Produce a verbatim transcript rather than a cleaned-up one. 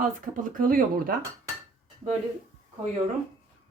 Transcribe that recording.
Ağzı kapalı kalıyor burada. Böyle koyuyorum.